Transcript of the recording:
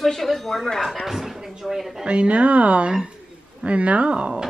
Wish it was warmer out now so we could enjoy it a bit. I know. I know.